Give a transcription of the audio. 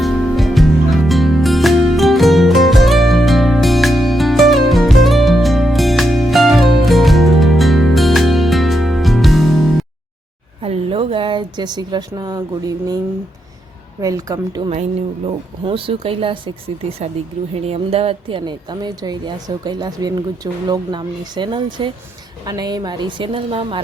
Hello ગાય, જય Shri Krishna, good evening, welcome to my new vlog. હું છું કૈલાસ, એક સીધી સાદી ગૃહિણી અમદાવાદથી, અને તમે જોઈ રહ્યા છો કૈલાસબેન ગુજ્જુ વ્લોગ નામની ચેનલ છે. અને મારી ચેનલમાં મારા